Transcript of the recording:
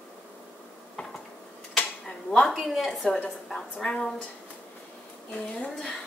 I'm locking it so it doesn't bounce around. And